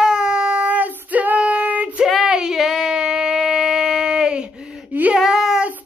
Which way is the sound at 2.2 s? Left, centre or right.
Centre.